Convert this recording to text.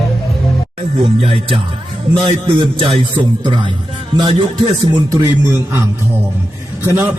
และห่วงใยจากนายเตือนใจทรงไตร นายกเทศมนตรีเมืองอ่างทอง คณะ